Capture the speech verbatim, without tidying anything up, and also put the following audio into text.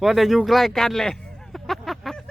พอแต่อยู่ใกล้กันเลย